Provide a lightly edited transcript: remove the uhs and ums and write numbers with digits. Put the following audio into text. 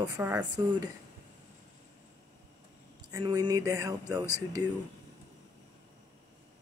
For our food, and we need to help those who do.